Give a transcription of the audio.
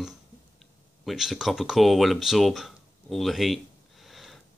which the copper core will absorb all the heat.